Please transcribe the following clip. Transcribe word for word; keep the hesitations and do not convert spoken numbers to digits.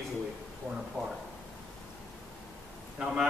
Easily torn apart. Now,